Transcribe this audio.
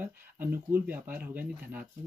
अनुकूल व्यापार होगा, यानी धनात्मक।